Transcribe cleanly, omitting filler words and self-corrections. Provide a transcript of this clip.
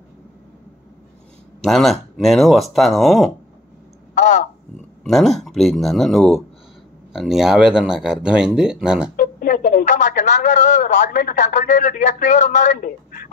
నాన్న నేను వస్తాను నాన్న, ప్లీజ్ నాన్న, నువ్వు నీ ఆవేదన నాకు అర్థమైంది నాన్న. ఇంకా మా చిన్నాన్నగారు రాజమండ్రి central jail DSP గారు ఉన్నారండి.